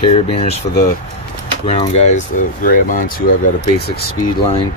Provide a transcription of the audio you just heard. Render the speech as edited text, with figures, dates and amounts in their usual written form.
Carabiners for the ground guys to grab onto. I've got a basic speed line.